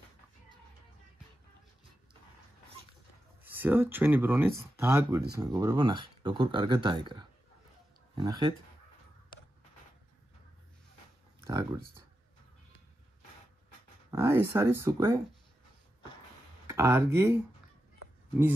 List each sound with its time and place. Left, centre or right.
3.4 s speech: centre
11.4 s a sound: centre
14.1 s speech: centre
16.6 s speech: centre